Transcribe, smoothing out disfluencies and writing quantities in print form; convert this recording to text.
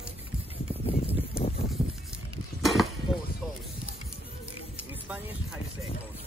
Horse, horse. In Spanish, how you say horse?